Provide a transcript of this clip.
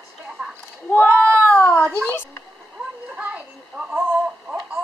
Whoa! Did you? What are you hiding? Oh, oh, oh, oh.